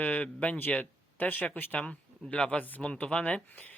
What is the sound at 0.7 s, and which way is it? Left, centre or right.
Speech, left.